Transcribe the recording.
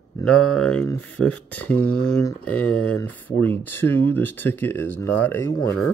9, 15, and 42. This ticket is not a winner.